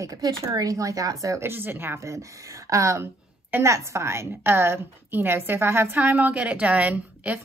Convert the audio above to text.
Take a picture or anything like that. So it just didn't happen. And that's fine. You know, so if I have time, I'll get it done. If